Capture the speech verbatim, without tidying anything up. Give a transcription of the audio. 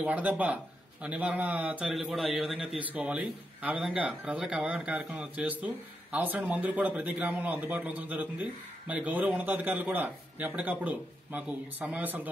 వడదెబ్బ నివారణ చర్యలు కూడా ఏ విధంగా తీసుకోవాలి, ఆ విధంగా ప్రజలకు అవగాహన కార్యక్రమం చేస్తూ అవసరమైన మందులు కూడా ప్రతి గ్రామంలో అందుబాటులో ఉంచడం జరుగుతుంది. మరి గౌరవ ఉన్నతాధికారులు కూడా ఎప్పటికప్పుడు మాకు సమావేశాల.